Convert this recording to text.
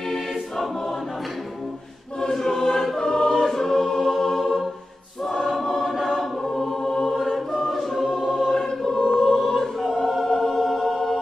Sois mon amour, toujours, toujours. Sois mon amour, toujours, toujours.